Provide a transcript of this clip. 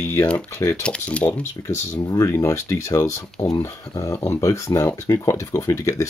The clear tops and bottoms, because there's some really nice details on both. Now, it's going to be quite difficult for me to get this